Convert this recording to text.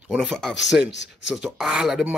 Unu fi have sense. So to all a di man.